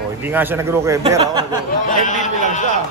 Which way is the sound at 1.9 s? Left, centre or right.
Left.